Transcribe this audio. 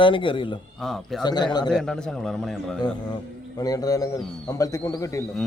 കയറിയല്ലോ. അത് കണ്ടാണ് ശങ്കരൻകുളങ്ങര മണികണ്ഠൻ. മണികണ്ഠനാന കയറി അമ്പലത്തിൽ കൊണ്ട് കെട്ടിയല്ലോ.